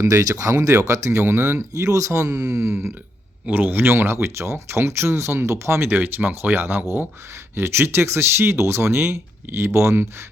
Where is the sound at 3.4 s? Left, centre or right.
Right.